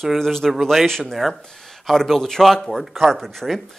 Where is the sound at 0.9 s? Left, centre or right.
Centre.